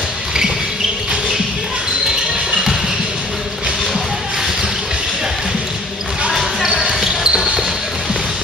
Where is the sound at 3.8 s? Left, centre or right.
Centre.